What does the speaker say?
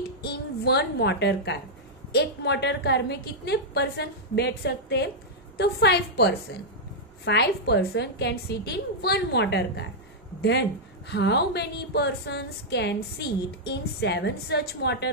In one motor car? एक motor car में कितने person बैठ सकते हैं? तो 5 person. 5 person can sit in one motor car. Then how many persons can sit in 7 such motor